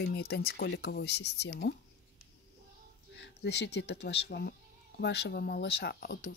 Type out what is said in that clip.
Имеет антиколиковую систему. Защитит от вашего малыша от